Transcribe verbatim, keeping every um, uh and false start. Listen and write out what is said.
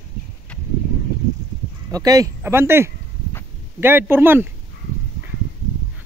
Okay, abante. Guide, Purman.